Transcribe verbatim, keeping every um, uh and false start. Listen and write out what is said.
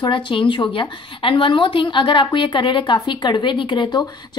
थोड़ा चेंज हो गया। And one more thing, अगर आपको ये करेले काफ़ी कड़वे दिख रहे तो।